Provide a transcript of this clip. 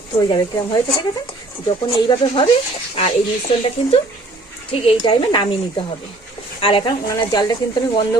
হয়ে যাবে। কিরকম হয়েছে দেখেছেন? যখন এইভাবে হবে আর এই মিশ্রণটা কিন্তু ঠিক এই টাইমে নামিয়ে নিতে হবে। আর এখন উনানের জালটা কিন্তু আমি বন্ধ।